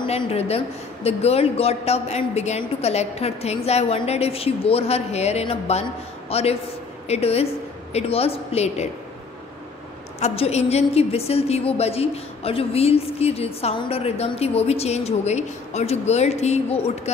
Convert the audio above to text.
And rhythm. The girl got up and began to collect her things. I wondered if she wore her hair in a bun or if it was plaited. अब जो engine की whistle थी वो बजी और जो wheels की sound और रिदम थी वो भी चेंज हो गई और जो गर्ल थी वो उठकर।